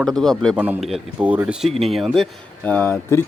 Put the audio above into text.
மாவட்டத்துக்கும் அப்ளை பண்ண முடியாது. இப்போ ஒரு டிஸ்ட்ரிக் நீங்கள் வந்து திருச்சி.